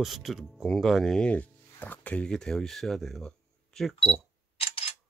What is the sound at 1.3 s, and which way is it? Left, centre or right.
Music, left.